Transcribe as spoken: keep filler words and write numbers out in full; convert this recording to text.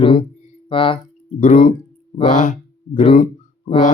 Waheguru Waheguru.